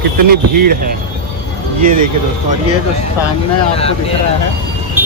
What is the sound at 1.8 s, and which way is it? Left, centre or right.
Speech, right.